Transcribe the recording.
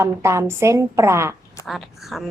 ำตามเส้นประ ตัดคำ